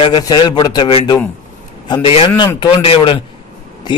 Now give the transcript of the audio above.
செயல்படுத்த வேண்டும். அந்த எண்ணம் தோன்றியவுடன்.